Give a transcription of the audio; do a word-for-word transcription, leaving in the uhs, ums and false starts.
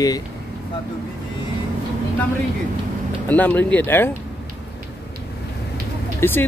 Satu biji enam ringgit. Enam ringgit eh? Isi.